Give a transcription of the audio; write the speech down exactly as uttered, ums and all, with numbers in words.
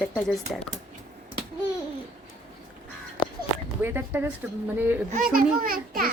ওয়েদারটা জাস্ট দেখো, ওয়েদারটা জাস্ট মানে ভীষণই।